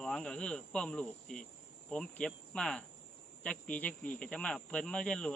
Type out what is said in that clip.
สองก็คือความรู้ที่ผมเก็บมา จักปีจักปีก็จะมาเพิ่นมาเรียนรู้